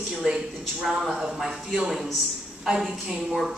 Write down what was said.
Articulate the drama of my feelings, I became more